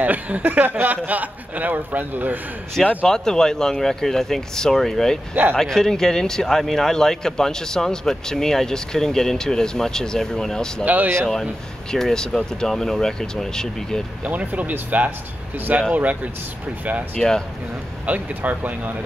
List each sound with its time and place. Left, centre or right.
0.0 s speech: right
2.8 s speech: centre
3.1 s speech: centre
5.3 s speech: right
5.6 s speech: centre
10.9 s speech: right
11.9 s speech: centre
14.2 s speech: right
17.2 s speech: centre
18.0 s speech: right